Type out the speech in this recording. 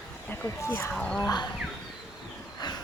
দেখো কি হাওয়া।